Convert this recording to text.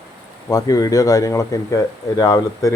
ബാക്കി വീഡിയോ കാര്യങ്ങളൊക്കെ എനിക്ക് രാവിലത്തെ.